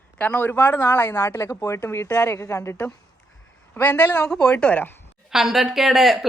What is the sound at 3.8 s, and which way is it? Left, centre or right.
Speech, left.